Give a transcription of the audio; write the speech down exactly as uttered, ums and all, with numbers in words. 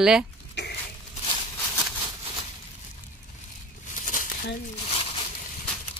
ले।